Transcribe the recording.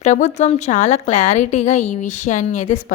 ప్రభుత్వం చాలా క్లారిటీగా ఈ విషయాన్ని అయితే